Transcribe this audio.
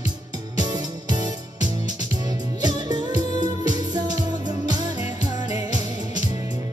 Your love is all the money, honey.